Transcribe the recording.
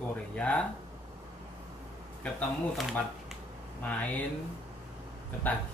Korea, ketemu tempat main, ketagihan.